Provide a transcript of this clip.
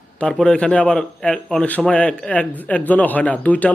তারপরে এখানে আবার অনেক সময় একজনও হয় না, দুইটা।